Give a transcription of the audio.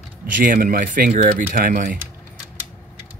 Jamming my finger every time I